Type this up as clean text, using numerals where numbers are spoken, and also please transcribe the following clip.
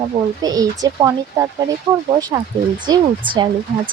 বলবে এই যে পনির তরকারি করব, সাথে এই যে উচ্ছে আলু ভাজা।